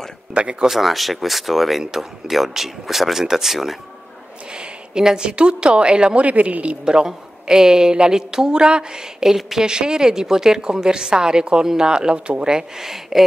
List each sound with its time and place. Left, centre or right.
0.3 s speech: right
0.7 s a woman's voice: centre
4.5 s a woman's voice: right
6.2 s a woman's voice: right
6.8 s a woman's voice: centre